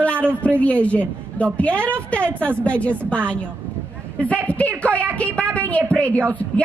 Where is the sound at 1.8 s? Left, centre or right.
Right.